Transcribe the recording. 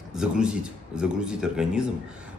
Загрузить организм.